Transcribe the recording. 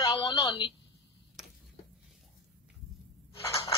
Wọn náà ni.